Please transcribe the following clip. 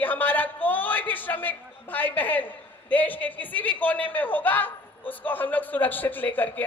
हमारा कोई भी श्रमिक भाई बहन देश के किसी भी कोने में होगा, उसको हम लोग सुरक्षित लेकर के।